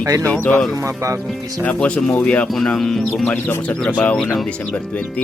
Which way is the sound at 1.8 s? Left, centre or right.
Left.